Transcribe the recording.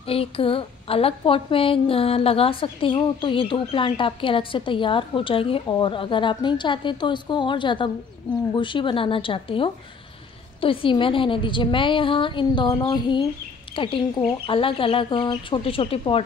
एक अलग पॉट में लगा सकते हो, तो ये दो प्लांट आपके अलग से तैयार हो जाएंगे। और अगर आप नहीं चाहते तो इसको और ज़्यादा बुशी बनाना चाहते हो तो इसी में रहने दीजिए। मैं यहाँ इन दोनों ही कटिंग को अलग अलग छोटे छोटे पॉट।